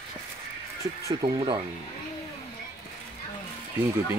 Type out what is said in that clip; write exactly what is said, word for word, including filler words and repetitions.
추추 동물원. 빙글빙.